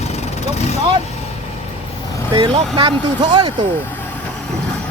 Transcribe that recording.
ยกที่สอง เตล็อกดำตูถอยตู